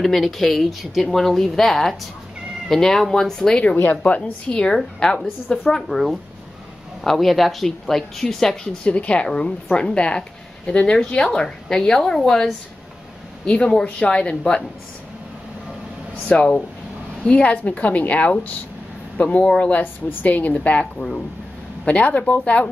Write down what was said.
Put him in a cage. Didn't want to leave that. And now months later, we have Buttons here. Out. This is the front room. We have actually like two sections to the cat room, front and back. And then there's Yeller. Now Yeller was even more shy than Buttons. So he has been coming out, but more or less was staying in the back room. But now they're both out.